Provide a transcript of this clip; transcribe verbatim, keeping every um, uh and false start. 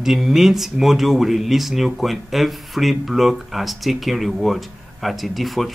The mint module will release new coin every block as staking reward at a default.